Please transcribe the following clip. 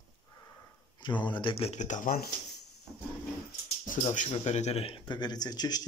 Prima mână de glet pe tavan. Să dau și pe peretele, pe pereții aceștia.